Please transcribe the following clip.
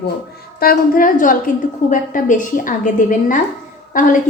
তবে বন্ধুরা, জল কিন্তু খুব একটা বেশি আগে দেবেন না, তাহলে।